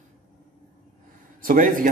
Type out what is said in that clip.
So guys,